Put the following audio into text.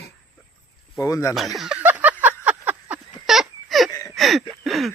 पळून जाणार.